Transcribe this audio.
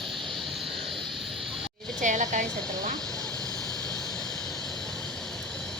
இடித்த ஏலக்காயும் சேர்த்துடலாம்.